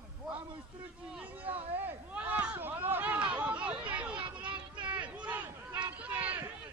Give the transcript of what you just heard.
Ajmo, istrči linija, ej!